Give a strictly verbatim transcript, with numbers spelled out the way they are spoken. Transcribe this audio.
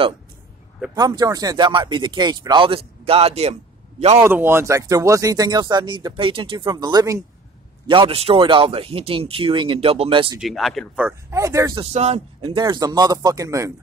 The problem is you understand that might be the case, but all this goddamn, y'all are the ones, like if there was anything else I need to pay attention to from the living, y'all destroyed all the hinting, cueing, and double messaging I could refer. Hey, there's the sun, and there's the motherfucking moon.